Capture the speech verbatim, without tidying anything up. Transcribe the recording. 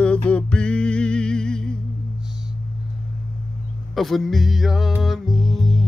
The beams of a neon moon.